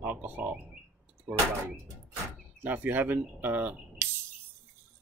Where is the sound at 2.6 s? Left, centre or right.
Right.